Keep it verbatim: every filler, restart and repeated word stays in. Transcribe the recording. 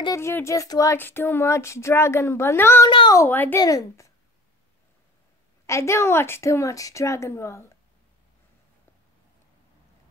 Did you just watch too much Dragon Ball? No, no, I didn't. I didn't watch too much Dragon Ball.